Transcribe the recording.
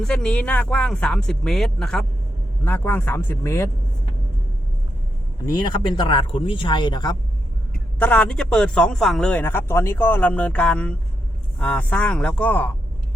เส้นนี้หน้ากว้าง 30 เมตรนะครับ หน้ากว้าง 30 เมตร อันนี้นะครับเป็นตลาดขุนวิชัยนะครับ ตลาดนี้จะเปิด 2 ฝั่งเลยนะครับ ตอนนี้ก็ดำเนินการ สร้างแล้วก็